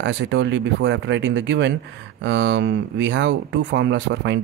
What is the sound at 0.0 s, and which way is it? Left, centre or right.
Speech, right.